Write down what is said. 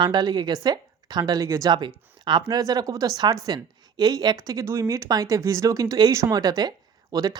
ঠান্ডা লেগে গেছে, ঠান্ডা লেগে যাবে। আপনারা যারা কবুতর ছাড়ছেন, এই 1 থেকে 2 মিনিট পানিতে ভিজলেও কিন্তু এই সময়টাতে ওদের।